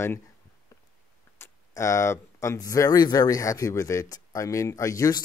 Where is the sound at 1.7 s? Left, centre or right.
Left.